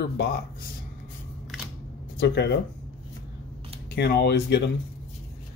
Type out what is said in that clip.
Box. It's okay though. Can't always get them.